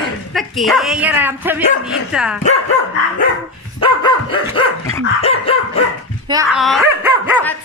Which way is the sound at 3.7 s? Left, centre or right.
Centre.